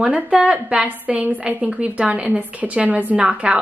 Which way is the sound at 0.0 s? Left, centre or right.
Right.